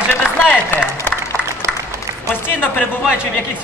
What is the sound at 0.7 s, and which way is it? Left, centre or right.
Speech, left.